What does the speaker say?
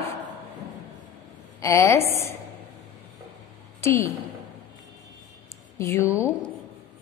S, T, U.